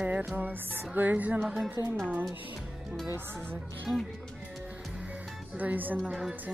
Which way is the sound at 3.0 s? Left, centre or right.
Right.